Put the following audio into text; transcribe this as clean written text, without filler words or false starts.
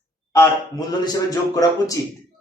আর মূলধন হিসেবে যোগ করা উচিত।